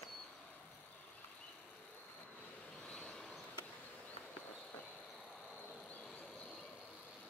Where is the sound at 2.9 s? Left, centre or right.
Centre.